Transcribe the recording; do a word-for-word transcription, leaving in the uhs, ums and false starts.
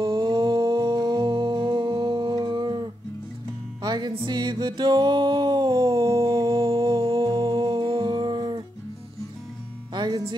I can see the door. I can see.